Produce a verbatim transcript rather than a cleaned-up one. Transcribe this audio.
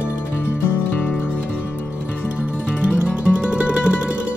(no speech)